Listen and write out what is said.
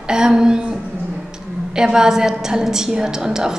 Er war sehr talentiert und auch